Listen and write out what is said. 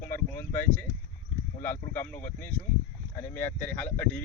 કુમાર ગુણવંતભાઈ છે. હું લાલપુર ગામનો વતની છું અને મેં અત્યારે હાલ 2.5.